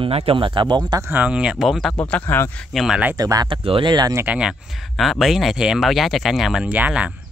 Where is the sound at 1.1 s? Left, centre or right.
Right.